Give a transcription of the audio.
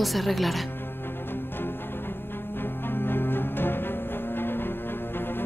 Se arreglará.